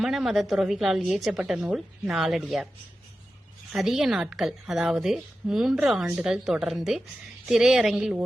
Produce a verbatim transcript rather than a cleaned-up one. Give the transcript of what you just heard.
சமண மத துறவிகளால் இயற்றப்பட்ட நூல் நாலடியார். அதிக நாட்கள், அதாவது மூன்று ஆண்டுகள் தொடர்ந்து திரையரங்கில்.